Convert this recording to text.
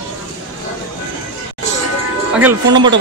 Uncle phone নাম্বারটা।